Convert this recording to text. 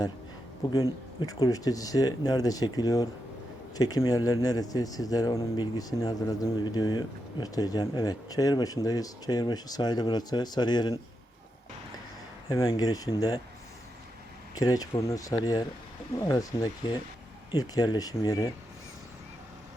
Bugün 3 Kuruş dizisi nerede çekiliyor? Çekim yerleri neresi? Sizlere onun bilgisini hazırladığımız videoyu göstereceğim. Evet, Çayırbaşı'ndayız. Çayırbaşı sahili burası. Sarıyer'in hemen girişinde Kireçburnu Sarıyer arasındaki ilk yerleşim yeri.